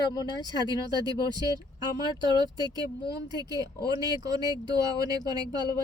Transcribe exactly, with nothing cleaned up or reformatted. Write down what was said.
কামনা স্বাধীনতা দিবসের আমার তরফ থেকে মন থেকে অনেক অনেক দোয়া, অনেক অনেক ভালোবাসা।